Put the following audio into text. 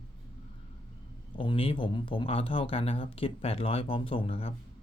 องค์นี้ผมเอาเท่ากันนะครับ คิด800พร้อมส่งนะครับ